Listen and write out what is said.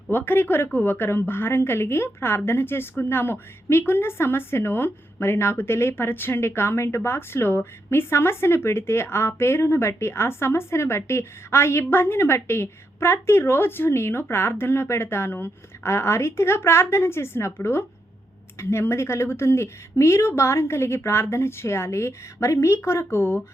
ఒకరి కొరకు ఒకరం భారం కలిగి ప్రార్థన చేసుకుందాము. మీకున్న సమస్యను మరి నాకు తెలియపరచండి. కామెంట్ బాక్స్లో మీ సమస్యను పెడితే ఆ పేరును బట్టి, ఆ సమస్యను బట్టి, ఆ ఇబ్బందిని బట్టి ప్రతిరోజు నేను ప్రార్థనలో పెడతాను. ఆ రీతిగా ప్రార్థన చేసినప్పుడు నెమ్మది కలుగుతుంది. మీరు భారం కలిగి ప్రార్థన చేయాలి. మరి మీ కొరకు.